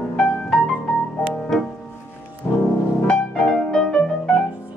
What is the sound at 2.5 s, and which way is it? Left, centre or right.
Music, left.